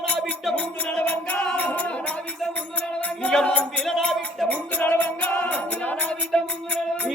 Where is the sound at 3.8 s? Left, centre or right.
Centre.